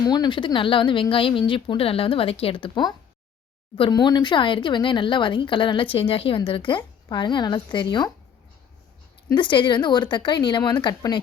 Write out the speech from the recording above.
3 நிமிஷத்துக்கு நல்லா வந்து வெங்காயம் இஞ்சி பூண்டு நல்லா வந்து வதக்கி எடுத்துப்போம். இப்போ ஒரு 3 நிமிஷம் ஆயிருக்கு. வெங்காயம் நல்லா வதங்கி கலர் நல்லா சேஞ்ச் ஆகி வந்திருக்கு. பாருங்கள், நல்லா தெரியும். இந்த ஸ்டேஜில் வந்து ஒரு தக்காளி நீளமாக வந்து கட் பண்ணி.